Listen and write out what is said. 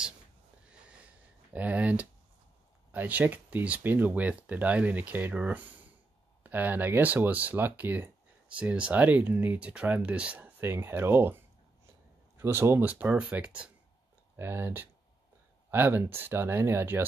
And I checked the spindle with the dial indicator, and I guess I was lucky since I didn't need to trim this thing at all. It was almost perfect, and I haven't done any adjustments.